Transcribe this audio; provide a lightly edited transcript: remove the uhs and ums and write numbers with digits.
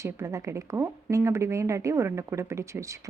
ஷேப்பில் தான் கிடைக்கும். நீங்கள் அப்படி வேண்டாட்டி உருண்டை கூட பிடிச்சி வச்சுக்கலாம்.